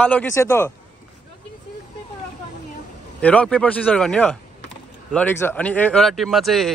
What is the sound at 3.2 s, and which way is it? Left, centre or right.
Speech, centre.